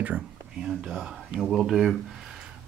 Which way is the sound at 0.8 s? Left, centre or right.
Centre.